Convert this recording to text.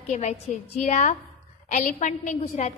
કહેવાય છે. જીરાફ, એલિફન્ટને ગુજરાતી.